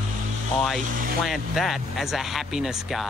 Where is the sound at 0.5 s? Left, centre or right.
Centre.